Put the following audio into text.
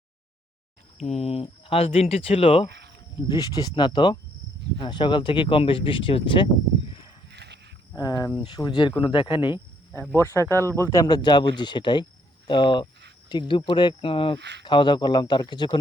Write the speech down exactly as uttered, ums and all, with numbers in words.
আজ দিনটি ছিল বৃষ্টি স্নাত। সকাল থেকে কম বেশ বৃষ্টি হচ্ছে, সূর্যের কোনো দেখা নেই। বর্ষাকাল বলতে আমরা যা বুঝি সেটাই। তো ঠিক দুপুরে খাওয়া দাওয়া করলাম, তার কিছুক্ষণ।